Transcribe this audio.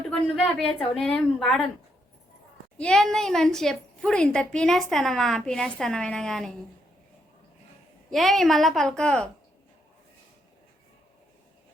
కొట్టుకొని నువ్వే ఆపేసావు, నేనేం వాడను. ఏందో ఈ మనిషి ఎప్పుడు ఇంత పీనేస్తానమా పీనేస్తానమైనా కానీ ఏమి మళ్ళా పలకో.